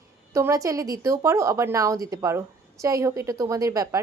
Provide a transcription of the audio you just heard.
তোমরা চাইলে দিতেও পারো, আবার নাও দিতে পারো। যাই হোক, এটা তোমাদের ব্যাপার।